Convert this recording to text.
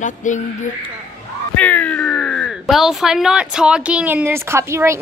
Nothing. Well, if I'm not talking and there's copyright